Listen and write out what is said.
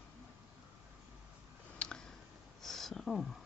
So.